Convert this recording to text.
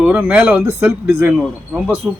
வரும். மேலே வந்து செல்ஃப் டிசைன் வரும். ரொம்ப சூப்பர்.